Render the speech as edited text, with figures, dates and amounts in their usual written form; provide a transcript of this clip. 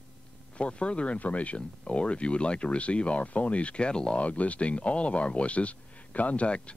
For further information, or if you would like to receive our Phonies catalog listing all of our voices, contact